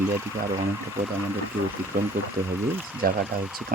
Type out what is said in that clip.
থেকে আরও অনেকটা পথ আমাদেরকে অতিক্রম করতে হবে। জায়গাটা হচ্ছে।